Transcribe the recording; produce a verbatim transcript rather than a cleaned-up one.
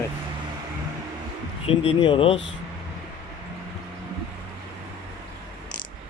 Evet. Şimdi iniyoruz.